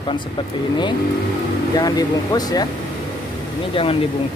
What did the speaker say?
Seperti ini, jangan dibungkus ya. Ini jangan dibungkus.